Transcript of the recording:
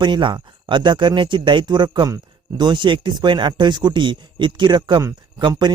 कंपनीला अदा करण्याची दायित्व रक्कम 231.28 कोटी इतकी रक्कम कंपनी.